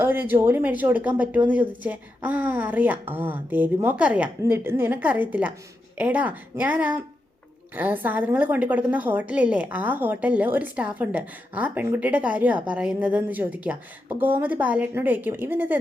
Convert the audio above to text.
ഒരു ജോലി മേടിച്ചു കൊടുക്കാൻ പറ്റുമോ ചോദിച്ചേ. ആ അറിയാം, ആ ദേവിമോക്കറിയാം, നിനക്കറിയത്തില്ല. എടാ ഞാൻ ആ സാധനങ്ങൾ കൊണ്ടു കൊടുക്കുന്ന ഹോട്ടലില്ലേ, ആ ഹോട്ടലിൽ ഒരു സ്റ്റാഫുണ്ട്, ആ പെൺകുട്ടിയുടെ കാര്യമാണ് പറയുന്നതെന്ന് ചോദിക്കുക. അപ്പോൾ ഗോമതി ബാലേട്ടനോട് ചോദിക്കും, ഇവനിത്